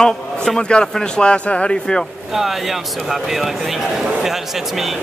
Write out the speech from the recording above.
Oh, someone's got to finish last. How do you feel? Yeah, I'm still happy. Like, I think if you had said to me